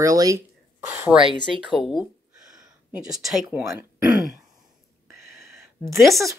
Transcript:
Really crazy cool. Let me just take one. This is